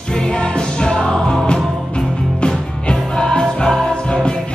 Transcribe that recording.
Has shown. Empires rise, but they